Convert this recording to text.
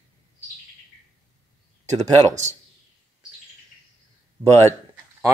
to the pedals. But